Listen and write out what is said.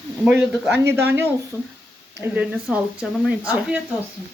Bayıldık. Anne daha ne olsun? Ellerine sağlık canımın içi. Afiyet olsun.